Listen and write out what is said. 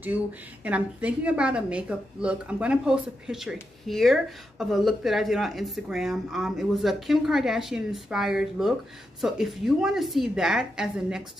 Do, and I'm thinking about a makeup look. I'm going to post a picture here of a look that I did on Instagram. It was a Kim Kardashian inspired look. So if you want to see that as a next